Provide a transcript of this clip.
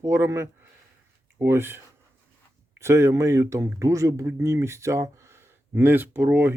Порами. Ось. Це я мию там дуже брудні місця, низ порогів.